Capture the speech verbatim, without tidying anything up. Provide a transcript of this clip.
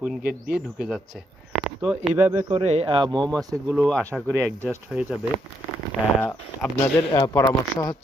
Queen gate দিয়ে ঢুকে যাচ্ছে। তো এইভাবে করে মৌমাছিগুলো আশা করি অ্যাডজাস্ট হয়ে যাবে। আপনাদের পরামর্শ হচ্ছে।